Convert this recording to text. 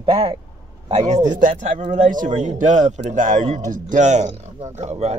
Back? Like, is this that type of relationship? Are you done for the night? Are you just done? I'm not All right.